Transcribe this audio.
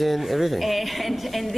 In everything. And.